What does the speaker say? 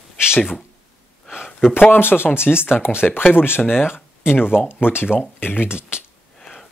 chez vous. Le programme 66 est un concept révolutionnaire, innovant, motivant et ludique.